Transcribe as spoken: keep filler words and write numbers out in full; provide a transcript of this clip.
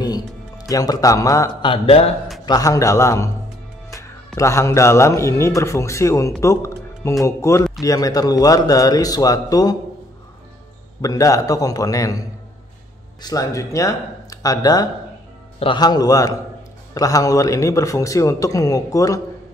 Yang pertama ada rahang dalam. Rahang dalam ini berfungsi untuk mengukur diameter luar dari suatu benda atau komponen. Selanjutnya ada rahang luar. Rahang luar ini berfungsi untuk mengukur